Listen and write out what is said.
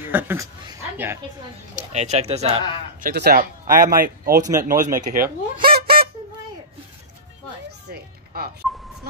Yeah. Hey, check this out. Check this out. I have my ultimate noisemaker here. What? What? Sick. Oh, it's